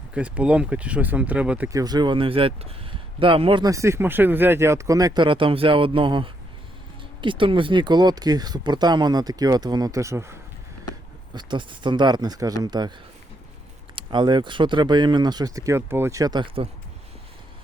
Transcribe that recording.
Якась поломка чи щось вам треба таке вживане взяти. Да, можна всіх машин взяти, я от коннектора там взяв одного. Якісь тормозні колодки, супортама на такі от воно те, що стандартне, скажімо так. Але якщо треба іменно щось таке от по лачетах, то.